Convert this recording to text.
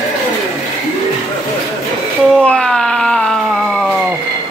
Wow.